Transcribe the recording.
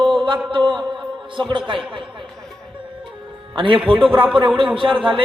वागतो, सगळं काही. आणि हे फोटोग्राफर एवढे हुशार झाले.